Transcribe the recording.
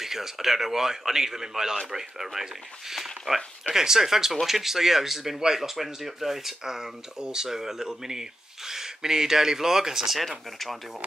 Because I don't know why, I need them in my library. They're amazing. Alright, okay, so thanks for watching. So yeah, this has been Weight Loss Wednesday update and also a little mini daily vlog. As I said, I'm going to try and do